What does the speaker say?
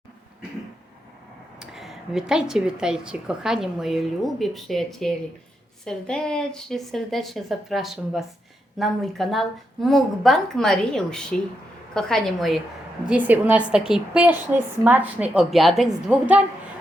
Witajcie, witajcie, kochani moi lubi przyjaciele. Serdecznie, serdecznie zapraszam Was na mój kanał Mukbang Marii Usi. Kochani moi, dzisiaj u nas taki pyszny, smaczny obiadek z dwóch dań.